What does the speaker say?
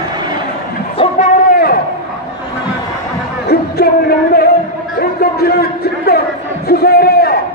석방하라! 국정농단 손석희를 즉각 수사하라!